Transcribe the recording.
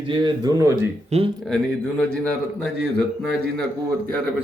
જે ધુનોજી અને એ ધુનોજીના રત્નાજી, રત્નાજીના કુંવર. ત્યારે પછી.